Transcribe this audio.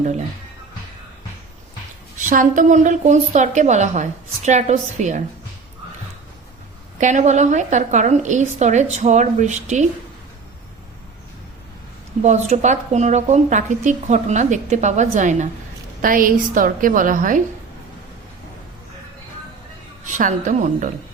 শান্তমণ্ডল কোন স্তরকে বলা হয়? স্ট্র্যাটোস্ফিয়ার। কেন বলা হয়? তার কারণ এই স্তরে ঝড়, বৃষ্টি, বজ্রপাত কোনো রকম প্রাকৃতিক ঘটনা দেখতে পাওয়া যায় না, তাই এই স্তরকে বলা হয় শান্তমণ্ডল।